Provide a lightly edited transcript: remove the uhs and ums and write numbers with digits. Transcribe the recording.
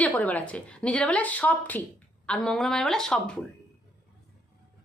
করে বেড়াচ্ছে। নিজের বেলায় সব ঠিক আর মঙ্গলা মায়ের বেলায় সব ভুল।